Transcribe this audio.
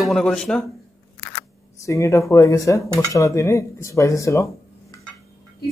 মনে করিস না, চিংড়িটা ফুরাই গেছে, অনুষ্ঠানের দিনই কিছু পাইছিল।